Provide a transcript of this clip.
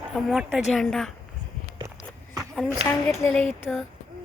हा मोठा झेंडा आणि मी सांगितलेलं इथं.